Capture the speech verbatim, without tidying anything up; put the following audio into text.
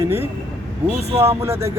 భూస్వాముల దగ్గర.